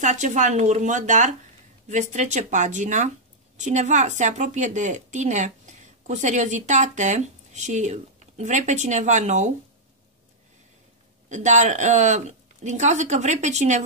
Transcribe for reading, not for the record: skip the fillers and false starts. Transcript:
Ceva în urmă, dar veți trece pagina. Cineva se apropie de tine cu seriozitate și vrei pe cineva nou, dar din cauza că vrei pe cineva